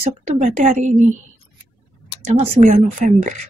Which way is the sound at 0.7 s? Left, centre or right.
Right.